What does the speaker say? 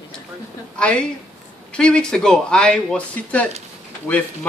3 weeks ago, I was seated with